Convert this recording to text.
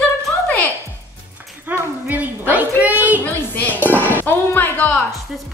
Gotta pop it. I don't really like grapes. Those grapes look really big. Oh my gosh, this